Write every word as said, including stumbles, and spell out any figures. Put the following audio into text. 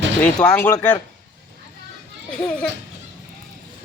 ए, तू आंघोळ कर.